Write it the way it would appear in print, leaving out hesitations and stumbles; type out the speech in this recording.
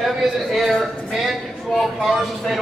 Heavier than air, command control, power sustained.